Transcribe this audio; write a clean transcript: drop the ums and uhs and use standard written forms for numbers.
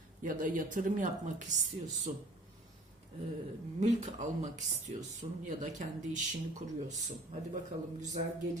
Ya da yatırım yapmak istiyorsun. Mülk almak istiyorsun ya da kendi işini kuruyorsun. Hadi bakalım, güzel.